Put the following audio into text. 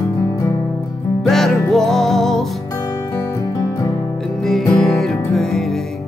Battered walls in need of painting.